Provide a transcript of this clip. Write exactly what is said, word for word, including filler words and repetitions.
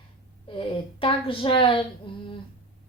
Także mm,